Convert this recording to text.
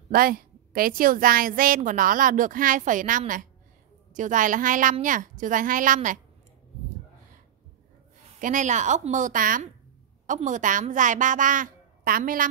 Đây, cái chiều dài gen của nó là được 2,5 này. Chiều dài là 25 nhá, chiều dài 25 này. Cái này là ốc M8, ốc M8 dài 33, 85.